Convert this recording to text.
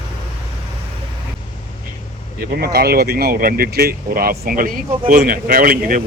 எப்பவுமே காலையில் பார்த்தீங்கன்னா ஒரு 2 இட்லி ஒரு ஹாஃப் பொங்கல் போதுங்க ட்ராவலிங் இதே.